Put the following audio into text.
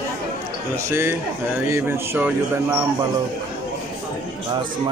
You see, I even show you the number, look. That's my